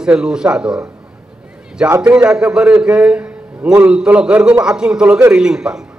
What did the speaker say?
Se lusa do. Jating jaka bare ke ngul tolo gargum aking tolo ge riling pa.